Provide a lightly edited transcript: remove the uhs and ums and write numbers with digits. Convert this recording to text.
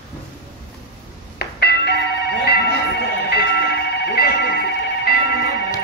내가.